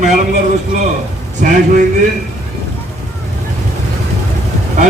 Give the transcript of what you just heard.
Madam గారి దృష్టిలో sanction అయింది.